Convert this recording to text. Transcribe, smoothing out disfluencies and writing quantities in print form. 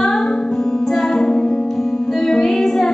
Wonder the reason.